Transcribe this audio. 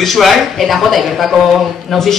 Zuai. Eta jota bertako nausi.